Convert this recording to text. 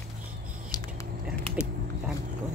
Đang tĭch tăng.